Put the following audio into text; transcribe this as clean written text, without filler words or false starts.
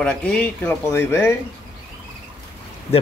Por aquí, que lo podéis ver.